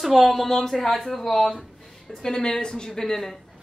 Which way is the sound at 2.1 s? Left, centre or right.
Left.